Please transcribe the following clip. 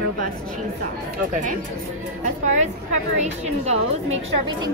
Robust cheese sauce. Okay. As far as preparation goes, make sure everything